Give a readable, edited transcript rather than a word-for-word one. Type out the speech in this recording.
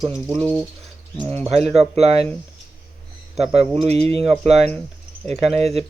Blue violet opaline, তারপর blue Ewing opaline. এখানে যে।